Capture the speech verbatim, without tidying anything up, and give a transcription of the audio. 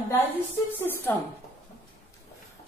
Digestive system.